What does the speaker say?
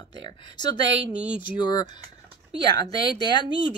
There. So they need your, yeah, they are needy.